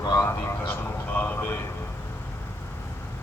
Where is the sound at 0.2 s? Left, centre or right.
Left.